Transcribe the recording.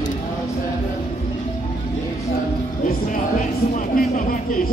Essa é a 15ª vaquejada.